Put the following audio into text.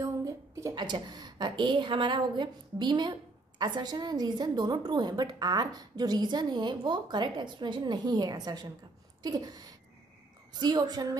होंगे, ठीक है। अच्छा, ए हमारा हो गया। बी में assertion and reason दोनों ट्रू हैं, बट are जो रीजन है वो करेक्ट एक्सप्लेनेशन नहीं है असर्शन का, ठीक है। सी ऑप्शन में।